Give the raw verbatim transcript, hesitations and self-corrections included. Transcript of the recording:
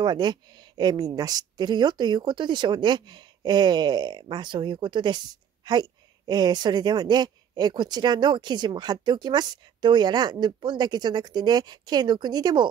はね、えー、みんな知ってるよということでしょうね。えー、まあそういうことです。はい。えー、それではね、えー、こちらの記事も貼っておきます。どうやら日本だけじゃなくてね、K の国でも。